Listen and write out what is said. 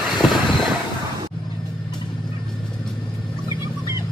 (no speech)